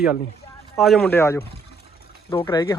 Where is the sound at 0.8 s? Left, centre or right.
Centre.